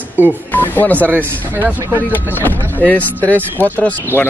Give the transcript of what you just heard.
Uf. Buenas tardes. ¿Me da su código, por favor? Es 34. Bueno.